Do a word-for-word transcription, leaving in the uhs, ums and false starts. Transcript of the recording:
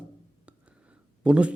Bunu.